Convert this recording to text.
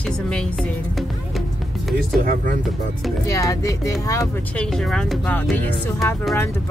Is amazing. They used to have roundabouts there. Yeah, they have a change the roundabout. They used to have a roundabout.